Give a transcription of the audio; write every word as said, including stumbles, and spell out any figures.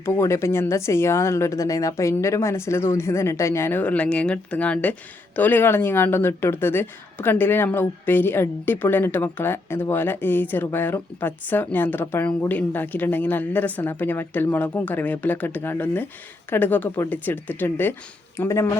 ഉപ്പ് കൂടിയപ്പോൾ ഞാൻ എന്താ ചെയ്യാന്നുള്ളൊരിതുണ്ടായിരുന്നു. അപ്പോൾ എന്റെ ഒരു മനസ്സിൽ തോന്നിയതാണ് കേട്ടോ ഞാൻ ഉരുളങ്കിഴങ്ങ് എടുത്തുങ്ങാണ്ട് തൊലി കളഞ്ഞിങ്ങാണ്ടൊന്ന് ഇട്ട് കൊടുത്തത്. അപ്പോൾ കണ്ടില്ലേ, നമ്മളെ ഉപ്പേരി അടിപൊളിയാണ് കേട്ടോ മക്കളെ. ഇതുപോലെ ഈ ചെറുപയറും പച്ച നേന്ത്രപ്പഴം കൂടി ഉണ്ടാക്കിയിട്ടുണ്ടെങ്കിൽ നല്ല രസമാണ്. അപ്പോൾ ഞാൻ വറ്റൽമുളകും കറിവേപ്പിലൊക്കെ ഇട്ടുകാണ്ടൊന്ന് കടുകൊക്കെ പൊട്ടിച്ചെടുത്തിട്ടുണ്ട്. അപ്പം നമ്മൾ.